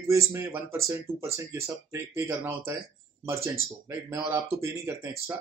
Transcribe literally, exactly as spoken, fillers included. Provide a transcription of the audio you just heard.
Gateways में one percent two percent ये सब पे, पे करना होता है मर्चेंट्स को, राइट। मैं और आप तो पे नहीं करते हैं एक्स्ट्रा।